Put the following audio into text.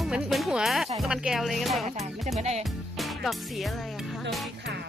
เหมือนหัว ใช่ค่ะ มันแก้วอะไรเงี้ยเหรอ ใช่ค่ะใช่มันจะเหมือนไอ้ ดอกสีอะไรอะคะ ดอกสีขาว